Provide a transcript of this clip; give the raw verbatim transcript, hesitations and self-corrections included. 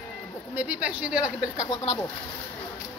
Eu vou comer bem pertinho dele aqui pra ele ficar com água na boca.